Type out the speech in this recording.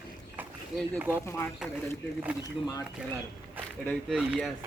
এই যে গপ মাঠ, এটার ভিতরে যে শুধু মাঠ খেলার, এটার ভিতরে ইয়ে আছে।